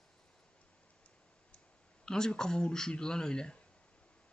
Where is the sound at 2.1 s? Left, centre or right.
Centre.